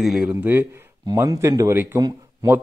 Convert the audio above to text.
இருந்து month end வரைக்கும்.